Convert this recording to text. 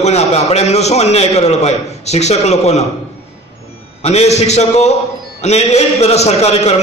લોકોને આપે. આપણે એમનો શું અન્યાય કરેલો ભાઈ, શિક્ષક લોકોનો? અને એ શિક્ષકો અને એ જ બધા સરકારી કર્મ.